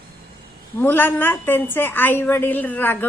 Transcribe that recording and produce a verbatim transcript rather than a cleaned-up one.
मुलांना त्यांचे आई वडील रागव.